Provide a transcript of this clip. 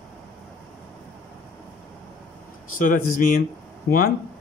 So that is mean 1.